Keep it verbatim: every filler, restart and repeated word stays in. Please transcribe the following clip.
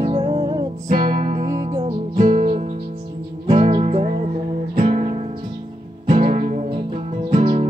At sandigan ko, di magbabago. Pangako mo.